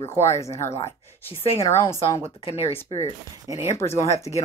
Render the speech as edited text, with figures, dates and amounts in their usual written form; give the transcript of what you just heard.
Requires in her life. She's singing her own song with the Canary Spirit, and the Emperor's gonna have to get